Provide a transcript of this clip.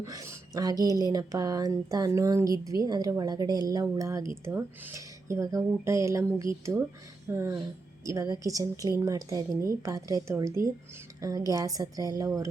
ಹಾಗೇ ಇಲ್ಲೇನಪ್ಪ ಅಂತ ಅನ್ನೋ ಹಂಗಿದ್ವಿ. ಆದರೆ ಒಳಗಡೆ ಎಲ್ಲ ಹುಳ ಆಗಿತ್ತು. ಇವಾಗ ಊಟ ಎಲ್ಲ ಮುಗೀತು. ಇವಾಗ ಕಿಚನ್ ಕ್ಲೀನ್ ಮಾಡ್ತಾಯಿದ್ದೀನಿ. ಪಾತ್ರೆ ತೊಳೆದು ಗ್ಯಾಸ್ ಹತ್ರ ಎಲ್ಲ.